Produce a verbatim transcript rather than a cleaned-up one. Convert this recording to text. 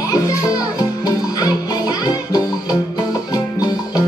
¡Eso! ¡Ay, ay, ay!